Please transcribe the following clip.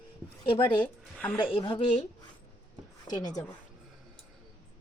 এবারে আমরা এভাবেই টেনে যাব।